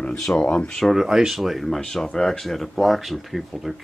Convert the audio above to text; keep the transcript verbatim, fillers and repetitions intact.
And so I'm sort of isolating myself. I actually had to block some people to